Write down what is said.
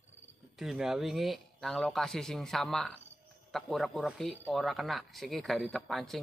Dina wingi nang lokasi sing sama tek urek-ureki ora kena, siki gari tek pancing.